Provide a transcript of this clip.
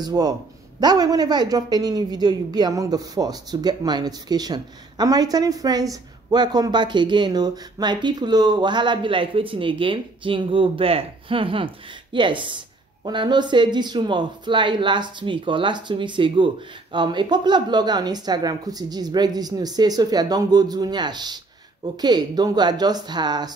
As well. That way, whenever I drop any new video, you'll be among the first to get my notification. And my returning friends, welcome back again. Oh, my people, oh, wahala be like waiting again. Jingle bell. Yes, una know say this rumor fly last week or last 2 weeks ago. A popular blogger on Instagram, Kuti Gist, break this news, say Sophia don't go do nyash. Okay, don't go adjust her.